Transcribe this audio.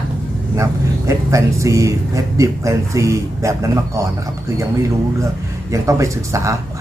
นะครับเพชรแฟนซีเพชรดิบแฟนซีแบบนั้นมาก่อนนะครับ คือยังไม่รู้เรื่องยังต้องไปศึกษา